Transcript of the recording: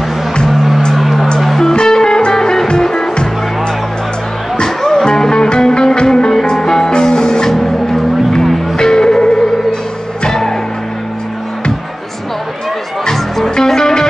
Listen to all the people's voices.